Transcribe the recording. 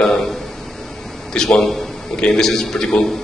this one. Okay, this is pretty cool.